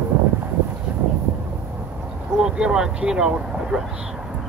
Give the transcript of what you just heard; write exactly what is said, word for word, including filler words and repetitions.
Who will give our keynote address.